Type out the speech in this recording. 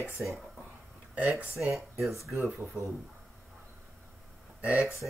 Accent. Accent is good for food. Accent.